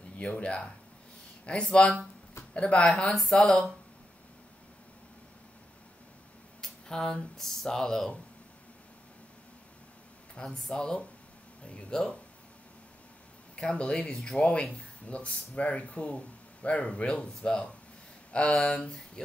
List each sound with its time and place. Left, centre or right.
0.2 s speech: left
3.2 s speech: centre
6.6 s speech: centre
10.3 s speech: centre
13.6 s speech: left
18.5 s speech: centre
18.8 s a sound: centre